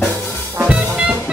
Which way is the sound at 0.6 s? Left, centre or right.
Centre.